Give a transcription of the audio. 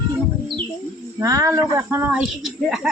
না লোক এখনো।